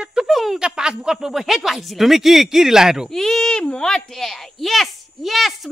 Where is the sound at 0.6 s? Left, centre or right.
Centre.